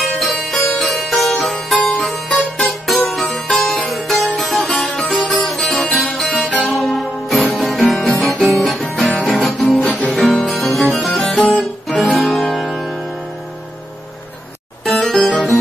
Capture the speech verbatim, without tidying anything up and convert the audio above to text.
(no speech)